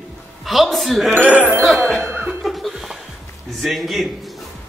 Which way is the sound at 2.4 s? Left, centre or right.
Centre.